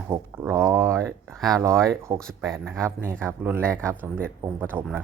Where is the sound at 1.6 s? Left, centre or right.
Centre.